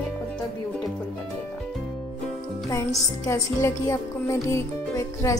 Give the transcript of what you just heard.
उतना ब्यूटीफुल लगेगा। तो फ्रेंड्स, कैसी लगी आपको मेरी क्विक?